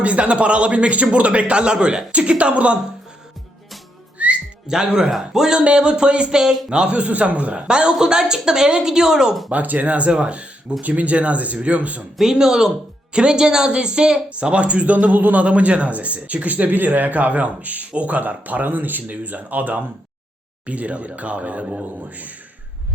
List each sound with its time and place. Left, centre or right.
0.0 s a man's voice: right
4.2 s whistling: right
4.7 s a man's voice: centre
5.5 s a man's voice: right
7.7 s a man's voice: right
9.5 s a man's voice: right
12.3 s a woman's voice: centre; by 19.8 s right
20.7 s a man's voice: right